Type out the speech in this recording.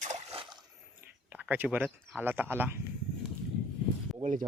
टाकाची भरत आला तर आला.